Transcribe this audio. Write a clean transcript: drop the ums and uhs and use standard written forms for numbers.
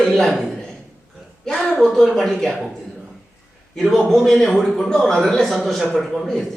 ಇಲ್ಲ ಅಂದಿದ್ರೆ ಯಾರು ಒತ್ತುವರಿ ಮಾಡಲಿಕ್ಕೆ ಯಾಕೆ ಹೋಗ್ತಿದ್ರು? ಇರುವ ಭೂಮಿಯನ್ನೇ ಹೂಡಿಕೊಂಡು ಅವನು ಅದರಲ್ಲೇ ಸಂತೋಷ ಪಟ್ಕೊಂಡು ಇರ್ತಿದ್ದ.